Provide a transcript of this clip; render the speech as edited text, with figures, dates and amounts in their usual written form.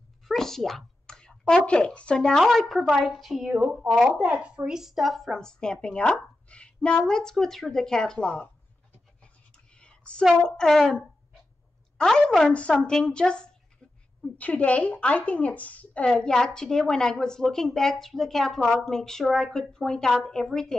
Frischia. Okay, so now I provide to you all that free stuff from Stampin' Up. Now let's go through the catalog. So I learned something just today. I think it's, yeah, today when I was looking back through the catalog, make sure I could point out everything.